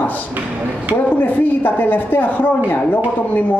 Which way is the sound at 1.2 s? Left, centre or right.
Left.